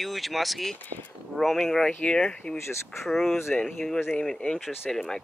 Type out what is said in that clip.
Huge muskie roaming right here. He was just cruising. He wasn't even interested in my